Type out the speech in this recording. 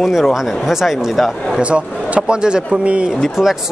전문으로 하는 회사입니다. 그래서 첫 번째 제품이 리플렉스.